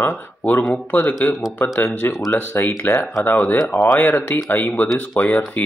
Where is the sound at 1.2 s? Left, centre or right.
Left.